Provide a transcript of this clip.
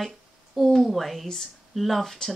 I always love to